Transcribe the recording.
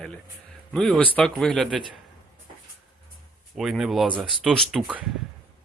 Ну і ось так виглядить. Ой, не влазе. 100 штук.